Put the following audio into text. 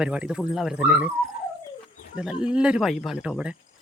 പരിപാടി. ഇത് ഫുള്ള് അവർ തന്നെയാണ്. ഇത് നല്ലൊരു വൈബാണ് കേട്ടോ ഇവിടെ.